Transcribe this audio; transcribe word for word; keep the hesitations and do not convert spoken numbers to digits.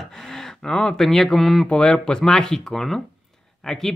¿No? Tenía como un poder pues mágico, ¿no? Aquí.